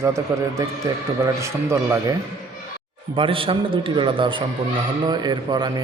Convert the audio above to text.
যাতে করে দেখতে একটু বেড়াটি সুন্দর লাগে। বাড়ির সামনে দুটি বেড়া দেওয়া সম্পূর্ণ হলো। এরপর আমি